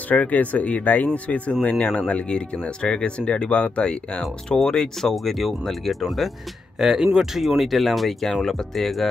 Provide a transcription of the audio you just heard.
Stair case ഈ dining സ്പേസിൽ നിന്ന് തന്നെയാണ് നൽകിയിരിക്കുന്നത്. സ്റ്റെയർ കേസിന്റെ അടിഭാഗത്തായി സ്റ്റോറേജ് സൗകര്യവും നൽകിയിട്ടുണ്ട്. ഇൻവെർട്ടർ യൂണിറ്റ് എല്ലാം വയ്ക്കാനുള്ള പ്രത്യേക